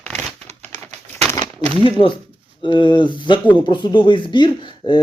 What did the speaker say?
Згідно з закону про судовий збір,